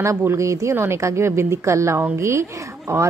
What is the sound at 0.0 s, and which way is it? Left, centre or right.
A woman's voice, right.